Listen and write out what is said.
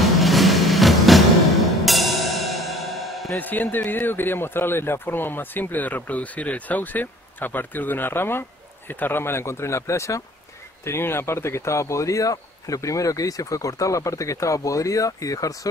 En el siguiente video quería mostrarles la forma más simple de reproducir el sauce a partir de una rama. Esta rama la encontré en la playa. Tenía una parte que estaba podrida. Lo primero que hice fue cortar la parte que estaba podrida y dejar solo